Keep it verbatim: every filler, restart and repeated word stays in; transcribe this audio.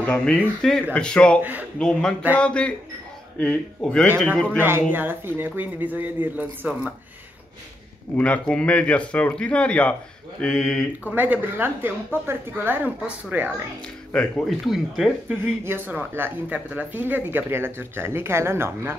Assolutamente, perciò non mancate. Beh, e ovviamente è una ricordiamo commedia alla fine, quindi bisogna dirlo, insomma. Una commedia straordinaria. E... Commedia brillante, un po' particolare, un po' surreale. Ecco, e tu interpreti? Io sono la, interpreto la figlia di Gabriella Giorgelli, che è la nonna.